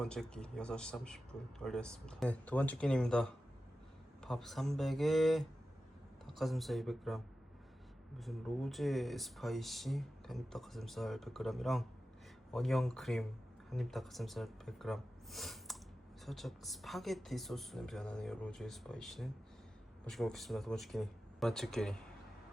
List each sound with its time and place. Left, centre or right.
0.0 s speech: centre
8.2 s speech: centre